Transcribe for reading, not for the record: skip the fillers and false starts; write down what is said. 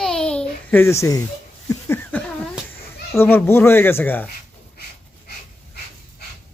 এই যে সেই তোমার বোর হয়ে গেছে গা।